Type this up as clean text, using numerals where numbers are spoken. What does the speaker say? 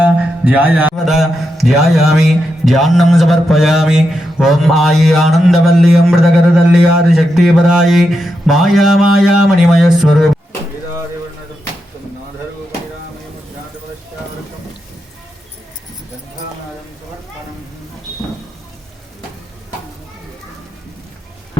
ధ్యాయావద ధ్యాయామి ధ్యానం సమర్పయామి. ఓం ఆయి ఆనందవల్లి అమృతకరతల్లి ఆదిశక్తి పరాయి మాయా మాయా మణిమయ స్వరూప. సమర్పణం.